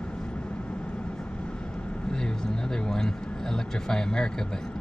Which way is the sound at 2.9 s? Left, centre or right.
Centre.